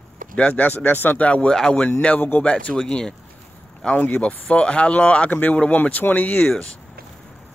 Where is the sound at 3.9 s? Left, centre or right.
Left.